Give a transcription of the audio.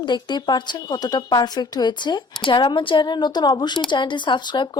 দেখতেই পারছেন কতটা পারফেক্ট হয়েছে। যারা আমার চ্যানেল নতুন অবশ্যই চ্যানেলটি সাবস্ক্রাইব।